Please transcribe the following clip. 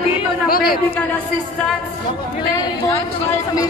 Dito ng medical assistance, 10.5 million.